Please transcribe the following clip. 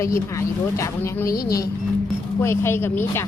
25 ยูโรจ้า พวกนี้หน่วยใหญ่ๆ กล้วยไข่ก็มีจ้า